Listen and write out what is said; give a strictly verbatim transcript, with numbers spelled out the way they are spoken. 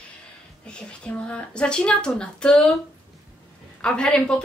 Tak bych tě mohla... Začíná to na T. A v Harry.